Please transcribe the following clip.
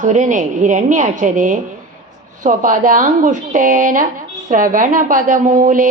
അസുരനെ ഹിരണ്യാക്ഷനെ സ്വപദാങ്കുഷ്ടേന ശ്രവണപദമൂലേ.